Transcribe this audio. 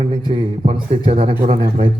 నుంచి ఫండ్స్ తెచ్చేదానికి కూడా నేను ప్రయత్నం.